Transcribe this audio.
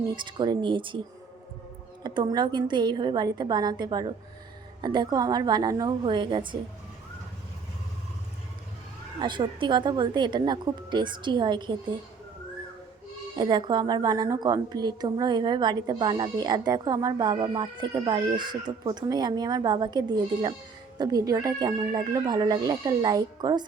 Mixed করে নিয়েছি। আর তোমরাও কিন্তু এইভাবে বাড়িতে বানাতে পারো। আর দেখো আমার বানানোও হয়ে গেছে। আর সত্যি কথা বলতে এটা না খুব টেস্টি হয় খেতে। এ দেখো আমার বানানো কমপ্লিট, তোমরাও এইভাবে বাড়িতে বানাবে। আর দেখো আমার বাবা মাঠ থেকে বাড়ি এসছে, তো প্রথমেই আমি আমার বাবাকে দিয়ে দিলাম। তো ভিডিওটা কেমন লাগলো, ভালো লাগলে একটা লাইক করো।